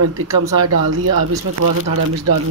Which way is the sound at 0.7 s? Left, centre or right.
Right.